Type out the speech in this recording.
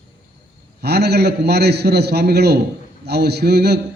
ಹಾನಗಲ್ಲ ಕುಮಾರೇಶ್ವರ ಸ್ವಾಮಿಗಳು ನಾವು ಶಿವಯೋಗ.